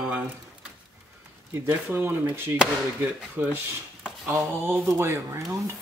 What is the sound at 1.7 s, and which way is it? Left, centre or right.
Speech, right.